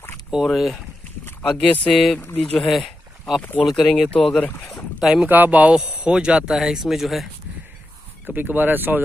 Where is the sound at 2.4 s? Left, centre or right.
Centre.